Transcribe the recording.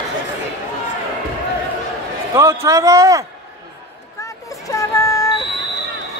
Go, Trevor! You got this, Trevor!